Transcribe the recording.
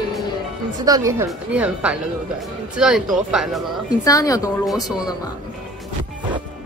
你知道你很烦了，对不对？你知道你多烦了吗？你知道你有多啰嗦了吗？